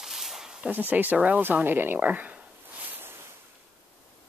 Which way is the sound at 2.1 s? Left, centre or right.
Right.